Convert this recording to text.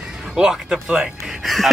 Walk the plank.